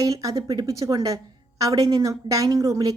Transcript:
അത് പിടിപ്പിച്ചുകൊണ്ട് അവിടെ നിന്നും ഡൈനിങ് റൂമിലേക്ക്.